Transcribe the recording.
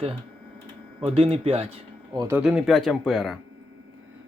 1,5. От 1,5 ампера.